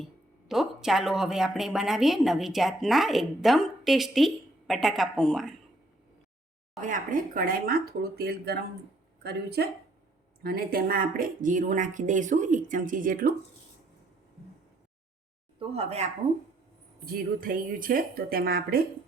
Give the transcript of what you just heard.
તો ચાલો હવે આપણે બનાવીએ નવી જાતના એકદમ ટેસ્ટી બટાકા પૌવા. હવે આપણે કઢાઈમાં થોડું તેલ ગરમ કર્યું છે અને તેમાં આપણે જીરું નાખી દઈશું 1 ચમચી જેટલું. તો હવે આપણું જીરું થઈ ગયું છે, તો તેમાં આપણે